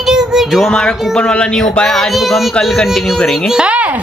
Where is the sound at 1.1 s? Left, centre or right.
Centre.